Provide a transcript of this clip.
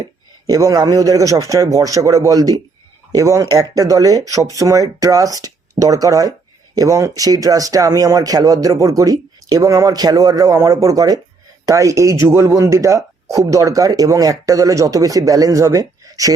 এবং আমি ওদেরকে সবসময় ভরসা করে বল দিই। এবং একটা দলে সবসময় ট্রাস্ট দরকার হয় এবং সেই ট্রাস্টটা আমি আমার খেলোয়াড়দের ওপর করি এবং আমার খেলোয়াড়রাও আমার ওপর করে। তাই এই যুগলবন্দিটা খুব দরকার এবং একটা দলে যত বেশি ব্যালেন্স হবে সেই।